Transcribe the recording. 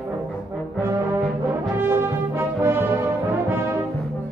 (no speech)